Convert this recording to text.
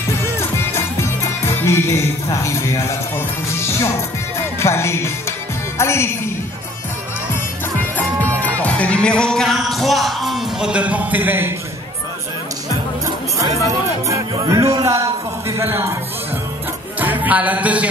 Il est arrivé à la pole position. Palais. Allez les filles. Porte numéro 43, Ambre de Pont-Évêque. Lola de Porte-Valence. À la deuxième.